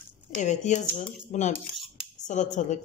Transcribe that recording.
Evet, yazın buna salatalık.